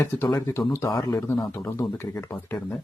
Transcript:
1996ல இருந்து நான் தொடர்ந்து வந்து கிரிக்கெட் பார்த்துட்டே இருந்தேன்.